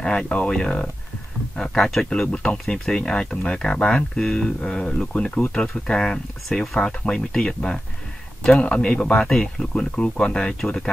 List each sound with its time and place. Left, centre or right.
0.0 s speech: centre
2.2 s speech: centre